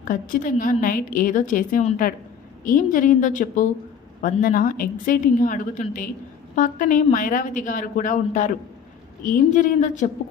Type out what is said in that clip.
ఖచ్చితంగా నైట్ ఏదో చేసే ఉంటాడు. ఏం జరిగిందో చెప్పు. వందన ఎగ్జైటింగ్గా అడుగుతుంటే పక్కనే మైరావతి గారు కూడా ఉంటారు. ఏం జరిగిందో చెప్పు.